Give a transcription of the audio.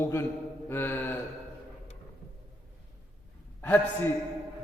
O gün hepsi.